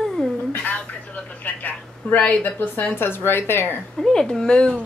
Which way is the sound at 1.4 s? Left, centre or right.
Left.